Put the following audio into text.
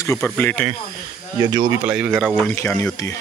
इसके ऊपर प्लेटें या जो भी प्लाई वगैरह वो इनकी आनी होती है।